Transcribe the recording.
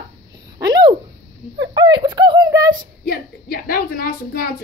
I know. All right, let's go home, guys. Yeah, that was an awesome concert.